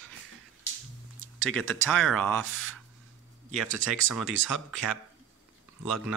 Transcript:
To get the tire off, you have to take some of these hubcap lug